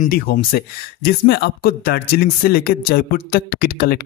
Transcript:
Home से, जिसमें आपको दार्जिलिंग से लेकर जयपुर तक टिकट कलेक्ट।